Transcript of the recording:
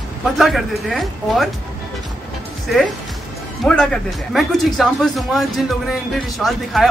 पतला कर देते हैं और से मोटा कर देते हैं। मैं कुछ एग्जांपल्स दूंगा जिन लोगों ने इन पे विश्वास दिखाया।